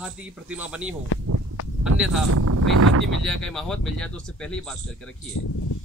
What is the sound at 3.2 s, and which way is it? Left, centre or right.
Speech, centre.